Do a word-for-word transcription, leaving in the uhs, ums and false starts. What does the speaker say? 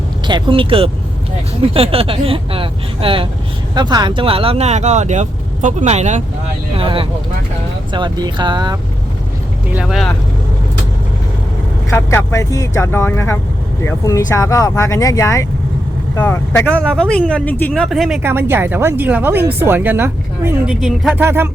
แขกผู้มีเกิบ แขกผู้มีเกียรติ อ่าเออถ้าผ่านจังหวะรอบหน้าก็เดี๋ยวพบกันใหม่นะ ได้เลยครับผมขอบคุณมากครับ สวัสดีครับ นี่แล้วก็ขับกลับไปที่จอดนอนนะครับ เดี๋ยวพรุ่งนี้เช้าก็พากันแยกย้าย ก็แต่ก็เราก็วิ่งกันจริงๆเนาะประเทศอเมริกามันใหญ่แต่ว่าจริงๆเราก็วิ่งสวนกันเนาะวิ่งจริงๆถ้าถ้าถ้า